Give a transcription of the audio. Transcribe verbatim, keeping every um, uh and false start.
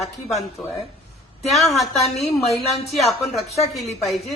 राखी बांधतोय, त्या हाताने महिलांची आपण रक्षा केली पाहिजे.